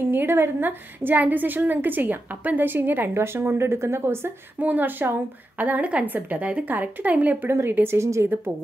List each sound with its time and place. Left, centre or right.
0.1 s a woman's voice: right
4.6 s a woman's voice: right
7.4 s a woman's voice: right